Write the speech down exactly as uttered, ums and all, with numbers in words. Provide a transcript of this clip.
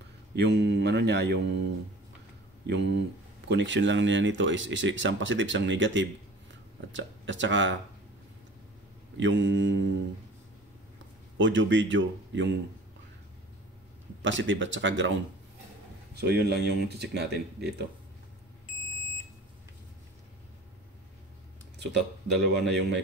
Yung ano niya, yung yung connection lang niya nito is, is isang positive, isang negative. At, at saka yung audio video, yung positive at saka ground. So yun lang yung check natin dito. So tat, dalawa na yung may